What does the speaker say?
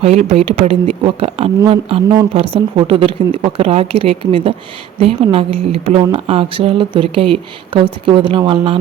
File బయటపడింది. ఒక unknown person photo దొరికింది. ఒక రాగి రేకు మీద దేవనాగరి లిపిలో ఉన్న ఆ అక్షరాలు దొరికాయి. కౌశికి వదిన వాళ్ళ నాన్న.